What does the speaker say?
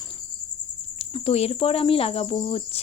তো এরপর আমি লাগাবো হচ্ছে।